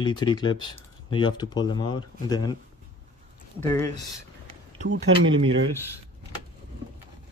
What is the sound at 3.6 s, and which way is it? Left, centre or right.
Speech, centre.